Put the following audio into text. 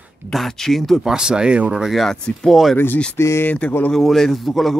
Da 100 e passa euro, ragazzi. Poi resistente, quello che volete, tutto quello che